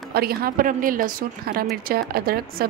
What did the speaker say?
और यहाँ पर हमने लहसुन, हरा मिर्चा, अदरक सब।